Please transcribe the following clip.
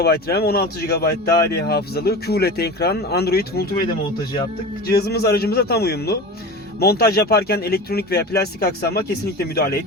RAM, 16 GB dahili hafızalı QLED ekran, Android multimedya montajı yaptık. Cihazımız aracımıza tam uyumlu. Montaj yaparken elektronik veya plastik aksama kesinlikle müdahale.